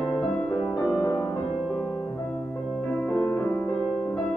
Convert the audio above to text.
(no speech)